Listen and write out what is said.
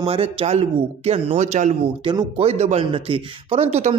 તમારે ચાલવું કે ન ચાલવું તેનું કોઈ દબાણ નથી, પરંતુ તમને.